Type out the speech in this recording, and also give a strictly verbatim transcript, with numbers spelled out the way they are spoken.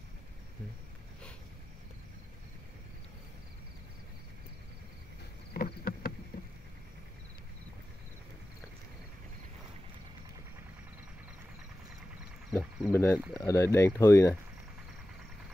Đây, bên đây, ở đây đen thui này.